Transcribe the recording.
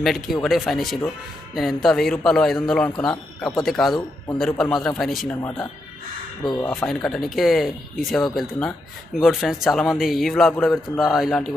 హెల్మెట్కి ఒకటే ఫైన్ వేసిండ్రు. నేను ఎంత 1000 రూపాయలు 500 అనుకున్నా, కాకపోతే కాదు 100 రూపాయలు మాత్రం ఫైన్ వేసిండు అనమాట. ఇప్పుడు ఆ ఫైన్ కట్టడానికే ఈ సేవకు వెళ్తున్నా. ఇంకోటి ఫ్రెండ్స్, చాలామంది ఈ వ్లాగ్ కూడా పెడుతున్నా, ఇలాంటి.